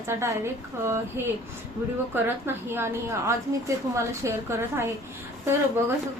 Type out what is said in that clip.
Direct हे video करत नाही आणि आज मी ते तुम्हाला शेअर करत आहे. तर बघू शकता.